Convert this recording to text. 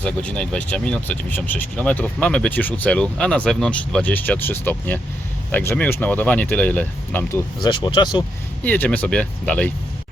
Za godzinę i 20 minut, 196 km. Mamy być już u celu, a na zewnątrz 23 stopnie. Także my już naładowani tyle, ile nam tu zeszło czasu i jedziemy sobie dalej.